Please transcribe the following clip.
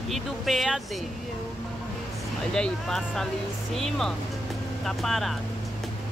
E do PAD. Olha aí, passa ali em cima, tá parado.